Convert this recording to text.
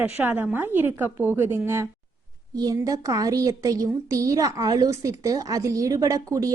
பிரசாதமாக இருக்க போகுதுங்க. எந்த காரியத்தையும் தீர ஆலோசித்து அதில் ஈடுபடக்கூடிய.